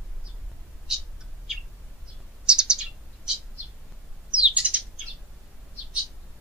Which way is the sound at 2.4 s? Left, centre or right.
Centre.